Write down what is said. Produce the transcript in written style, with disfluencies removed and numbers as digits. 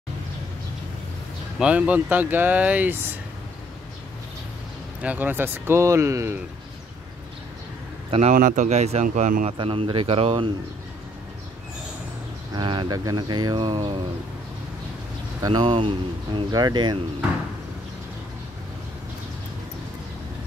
Maayong buntag, guys. Ya karon sa school. Tanaw na to, guys, ang kuan mga tanom diri karon. Daghan na kayo tanom ang garden.